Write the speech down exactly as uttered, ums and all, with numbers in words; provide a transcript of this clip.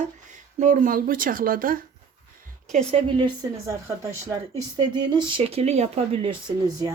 Normal bıçakla da kesebilirsiniz arkadaşlar. İstediğiniz şekili yapabilirsiniz yani.